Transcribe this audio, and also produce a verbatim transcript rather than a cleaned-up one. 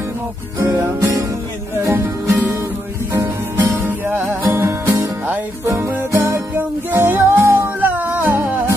Ai pemedagam geyola.